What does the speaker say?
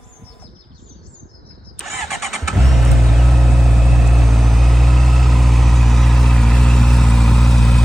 (no speech)